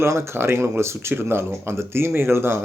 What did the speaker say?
காரியங்கள் உங்களை சுற்றி இருந்தாலும் அந்த தீமைகள் தான்.